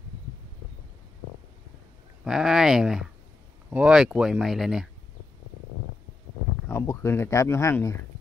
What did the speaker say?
ไป โอ้ย กล้วยไหม้แล้วเนี่ย เอาบ่ขึ้นก็จับอยู่หั่งนี่